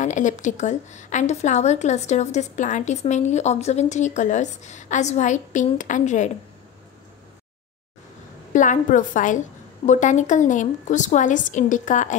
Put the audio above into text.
And elliptical, and the flower cluster of this plant is mainly observed in three colors as white, pink and red. Plant profile. Botanical name Quisqualis indica